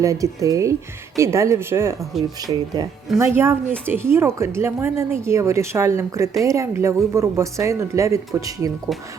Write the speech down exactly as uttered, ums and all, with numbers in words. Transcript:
Для дітей, і далі вже глибше йде. Наявність гірок для мене не є вирішальним критерієм для вибору басейну для відпочинку.